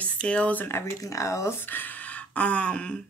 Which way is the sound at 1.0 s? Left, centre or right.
Left.